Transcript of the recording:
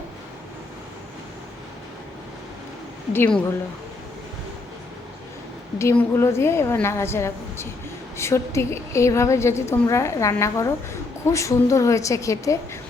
ডিমগুলো দিয়ে এবার নাড়াচাড়া করছি। সত্যি এইভাবে যদি তোমরা রান্না করো, খুব সুন্দর হয়েছে খেতে।